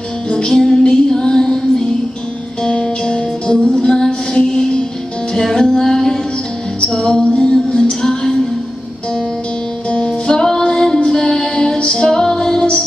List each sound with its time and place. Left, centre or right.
0.5 s music: centre
9.8 s music: left
10.6 s female singing: centre